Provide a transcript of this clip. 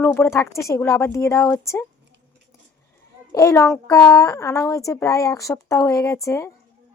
উপরে থাকছে সেগুলো আবার দিয়ে দেওয়া হচ্ছে। এই লঙ্কা আনা হয়েছে প্রায় এক সপ্তাহ হয়ে গেছে।